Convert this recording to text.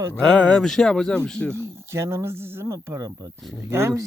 He, bir şey yapacak bir şey yok. Kendimizi mi paramparça edecek? Doğru.